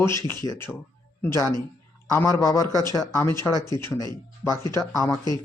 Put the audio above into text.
শিখিয়েছ। জানি আমার বাবার কাছে আমি ছাড়া কিছু নেই, বাকিটা আমাকেই।